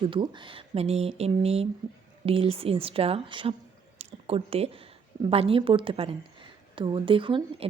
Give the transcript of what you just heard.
শুধু, মানে এমনি রিলস, ইনস্টা সব করতে বানিয়ে পড়তে পারেন। তো দেখুন।